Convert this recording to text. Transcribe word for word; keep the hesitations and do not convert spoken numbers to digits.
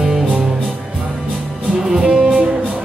(no speech)